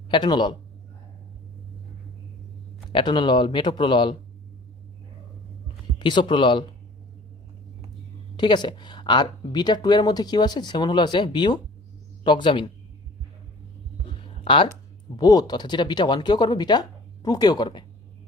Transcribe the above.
Atenolol, metoprolol, bisoprolol, ঠিক আছে। আর beta 2 এর মধ্যে কি আছে? যেমন হলো আছে বিউটক্সামিন। আর বোথ, অর্থাৎ যেটা বিটা 1 কেও করবে, বিটা 2 কেও করবে।